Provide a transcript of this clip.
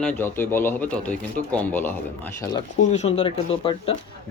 যতই বলা হবে ততই কিন্তু কম বলা হবে। মাশাআল্লাহ, খুবই সুন্দর একটা দোপাট্টা।